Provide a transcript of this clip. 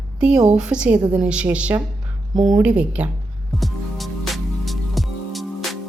തീ ഓഫ് ചെയ്തതിന് ശേഷം മൂടി വയ്ക്കാം.